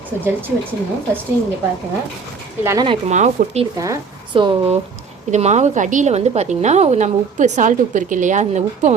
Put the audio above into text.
So ஜலிச்சு வச்சிடணும். First இங்கே பார்க்கலாம். இல்லைன்னா நான் இப்போ மாவு கொட்டியிருக்கேன். ஸோ இது மாவுக்கு அடியில் வந்து பார்த்திங்கன்னா நம்ம உப்பு, சால்ட் உப்பு இருக்குது இல்லையா, அந்த உப்பை.